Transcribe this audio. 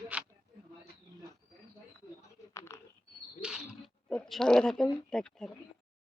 তো সঙ্গে থাকেন, দেখতে থাকেন।